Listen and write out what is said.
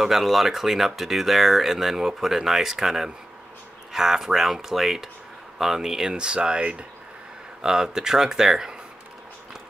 Still got a lot of cleanup to do there, and then we'll put a nice kind of half round plate on the inside of the trunk there.